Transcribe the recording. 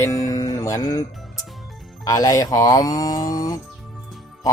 เป็นเหมือน อะไรหอม